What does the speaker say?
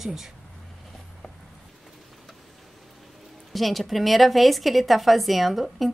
Gente. Gente, é a primeira vez que ele tá fazendo.